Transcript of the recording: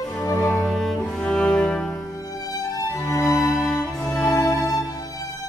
(no speech)